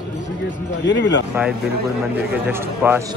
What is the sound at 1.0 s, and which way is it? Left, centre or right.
Speech, left.